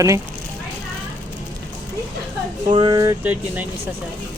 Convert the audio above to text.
Ano? 439 isa, sir.